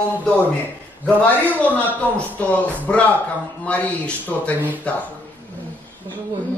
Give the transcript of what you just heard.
Доме, говорил он о том, что с браком Марии что-то не так? Пожилой.